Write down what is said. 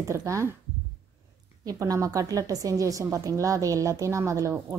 எடுத்துருக்கேன். இப்போ நம்ம கட்லெட்டை செஞ்சு வச்சோம் பார்த்தீங்களா, அதை எல்லாத்தையும் நம்ம அதில்.